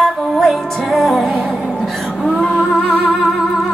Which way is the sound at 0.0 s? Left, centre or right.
Centre.